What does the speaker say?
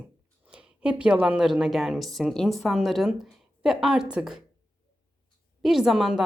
Hep yalanlarına gelmişsin insanların ve artık bir zamandan